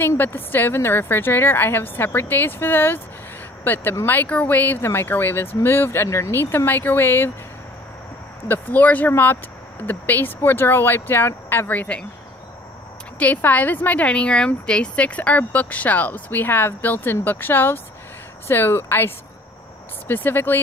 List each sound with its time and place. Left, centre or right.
0.0 s a woman's voice: left
6.0 s speech: left
6.3 s a woman's voice: left
8.5 s a woman's voice: left
13.2 s a woman's voice: left